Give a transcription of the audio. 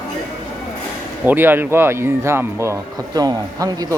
오리알과 인삼, 뭐 각종 황기도.